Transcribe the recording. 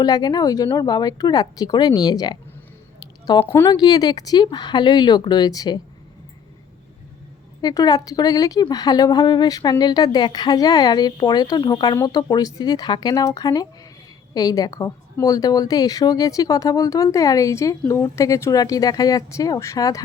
লাগে না, ওই জন্য ওর বাবা একটু রাত্রি করে নিয়ে যায়। তখনও গিয়ে দেখছি ভালোই লোক রয়েছে। একটু রাত্রি করে গেলে কি ভালোভাবে বেশ প্যান্ডেলটা দেখা যায়, আর এরপরে তো ঢোকার মতো পরিস্থিতি থাকে না ওখানে। এই দেখো, বলতে বলতে এসেও গেছি কথা বলতে বলতে। আর এই যে দূর থেকে চূড়াটি দেখা যাচ্ছে, অসাধারণ।